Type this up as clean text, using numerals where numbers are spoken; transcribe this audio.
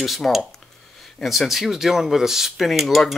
Small. And since he was dealing with a spinning lug